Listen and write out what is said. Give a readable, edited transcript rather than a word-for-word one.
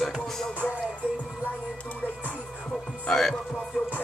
Alright.